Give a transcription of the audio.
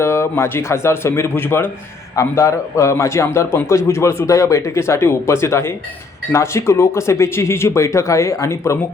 माजी खासदार समीर भुजबळ, माजी आमदार पंकज भुजबळसुद्धा या बैठकीसाठी उपस्थित आहे. नाशिक लोकसभेची ही जी बैठक आहे आणि प्रमुख.